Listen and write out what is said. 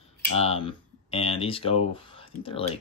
And these go, I think they're like